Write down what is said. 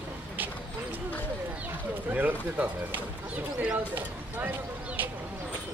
狙ってたんだよ。狙うじゃん。